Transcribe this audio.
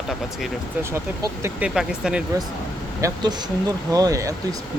পাচ্ছি এই ড্রেসটার সাথে। প্রত্যেকটাই পাকিস্তানি ড্রেস এত সুন্দর হয়, এত।